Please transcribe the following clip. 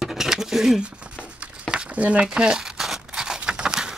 And then I cut.